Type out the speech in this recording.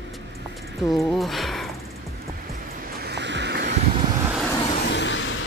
Tuh.